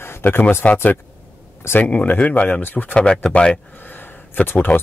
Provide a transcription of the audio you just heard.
Da können wir das Fahrzeug senken und erhöhen, weil wir haben das Luftfahrwerk dabei für 2000.